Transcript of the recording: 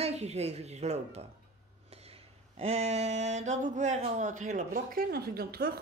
Meisjes eventjes lopen. En dat doe ik weer al het hele blokje. En als ik dan terug.